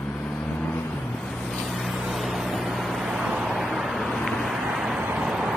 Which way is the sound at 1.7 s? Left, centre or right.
Centre.